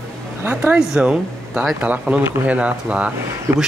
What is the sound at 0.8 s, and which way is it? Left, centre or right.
Speech, centre.